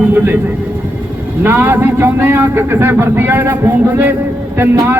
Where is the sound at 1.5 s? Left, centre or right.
Right.